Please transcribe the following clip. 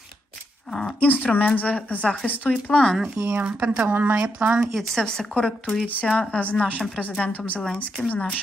Інструмент захисту і план. І Пентагон має план, і це все коректується з нашим президентом Зеленським, з нашим.